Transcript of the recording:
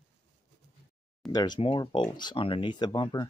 There's more bolts underneath the bumper.